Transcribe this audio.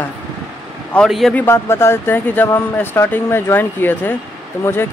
और ये भी बात बता देते हैं कि जब हम स्टार्टिंग में ज्वाइन किए थे तो मुझे।